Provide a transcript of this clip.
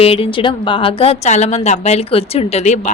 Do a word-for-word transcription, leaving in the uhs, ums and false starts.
వేడించడం బాగా చాలా మంది అబ్బాయిలకి వచ్చి ఉంటుంది.